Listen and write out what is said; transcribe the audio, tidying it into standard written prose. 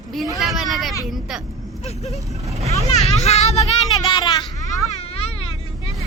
भिंत बनत आहे, भिंत. हा बघा नगारा.